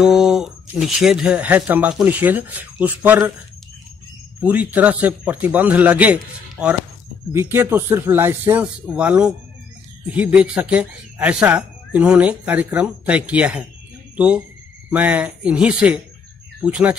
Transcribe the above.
जो निषेध है, तंबाकू निषेध, उस पर पूरी तरह से प्रतिबंध लगे और बिके तो सिर्फ लाइसेंस वालों ही बेच सके, ऐसा इन्होंने कार्यक्रम तय किया है। तो मैं इन्हीं से पूछना।